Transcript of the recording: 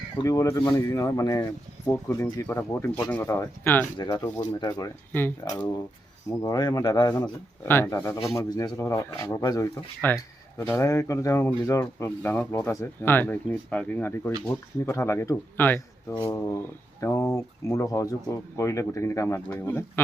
খুলিবলৈতো মানে ইজি নহয়, মানে ক'ত খুলিম কি কথা বহুত ইম্পৰ্টেণ্ট কথা হয়। জেগাটো বহুত মেটাৰ কৰে। আৰু মোৰ ঘৰৰে আমাৰ দাদা এজন আছে, দাদাৰ লগত মই বিজনেছৰ লগত আগৰ পৰাই জড়িত। তো দাদাই ক'লে, তেওঁৰ নিজৰ ডাঙৰ প্লট আছে, তেওঁ ক'লে এইখিনি পাৰ্কিং আদি কৰি বহুতখিনি কথা লাগেতো। তো তেওঁ মোৰ লগত সহযোগ কৰিলে গোটেইখিনি কাম আগবাঢ়িবলৈ।